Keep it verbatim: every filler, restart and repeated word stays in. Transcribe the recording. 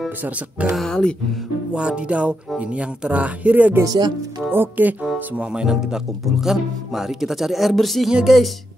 Besar sekali. Wadidaw, ini yang terakhir ya guys ya. Oke, semua mainan kita kumpulkan. Mari kita cari air bersihnya guys.